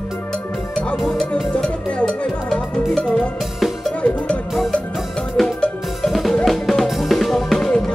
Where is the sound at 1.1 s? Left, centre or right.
Centre.